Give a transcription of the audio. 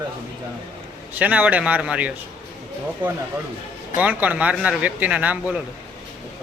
છે બીજાનો. શેના વડે માર માર્યો છે? ધોકો ને કડું. કોણ કોણ મારનાર વ્યક્તિના નામ બોલો તો.